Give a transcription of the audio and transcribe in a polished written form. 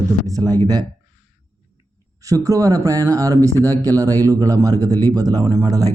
ರದ್ದುಪಡಿಸಲಾಗಿದೆ. ಶುಕ್ರವಾರ ಪ್ರಯಾಣ ಆರಂಭಿಸಿದ ಕೆಲ ರೈಲುಗಳ ಮಾರ್ಗದಲ್ಲಿ ಬದಲಾವಣೆ ಮಾಡಲಾಗಿದೆ.